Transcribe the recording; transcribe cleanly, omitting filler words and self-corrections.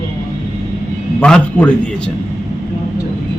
বাদ করে দিয়েছেন।